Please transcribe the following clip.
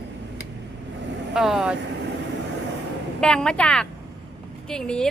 แบ่งมาจาก กิ่งนี้